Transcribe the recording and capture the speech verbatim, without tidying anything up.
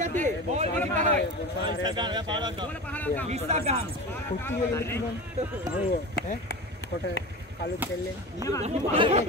Ball විසිපහයි. විස්සක් ගහමු. කොච්චි කියලා තියෙනවනේ. ඔව්. ඈ කොට කළු කෙල්ලෙන්.